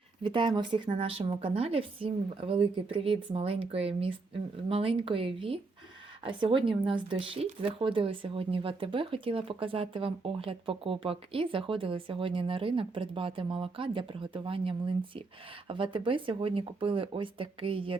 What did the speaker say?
Вітаємо всіх на нашому каналі. Всім великий привіт з маленької Ві. А сьогодні в нас дощі. Заходили сьогодні в АТБ, хотіла показати вам огляд покупок. І заходили сьогодні на ринок придбати молока для приготування млинців. В АТБ сьогодні купили ось такий.